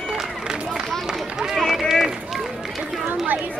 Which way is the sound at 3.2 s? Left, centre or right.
Right.